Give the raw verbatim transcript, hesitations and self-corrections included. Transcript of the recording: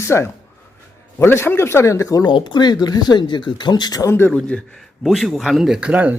비싸요. 원래 삼겹살이었는데 그걸로 업그레이드를 해서 이제 그 경치 좋은 데로 이제 모시고 가는데 그날.